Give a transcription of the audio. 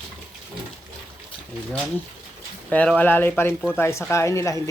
Ayun. Pero alalay pa rin po tayo sa kain nila. Hindi.